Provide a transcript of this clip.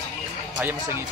Kaya mo sa.